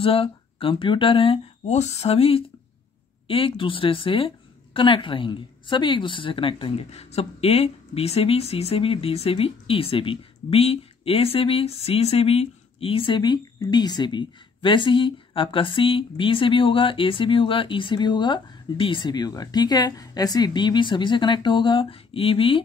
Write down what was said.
Computer हैं वो सभी एक दूसरे से कनेक्ट रहेंगे, सभी एक दूसरे से कनेक्ट रहेंगे। सब ए बी से भी, सी से भी, डी से भी, ई से भी, बी ए से भी, सी से भी, ई से भी, डी से भी। वैसे ही आपका सी बी से भी होगा, ए से भी होगा, ई से भी होगा, डी से भी होगा, ठीक है। ऐसे ही डी भी सभी से कनेक्ट होगा, ई भी।